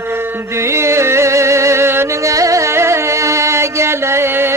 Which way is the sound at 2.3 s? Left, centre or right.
Right.